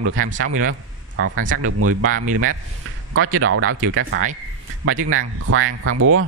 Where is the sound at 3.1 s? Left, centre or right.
Right.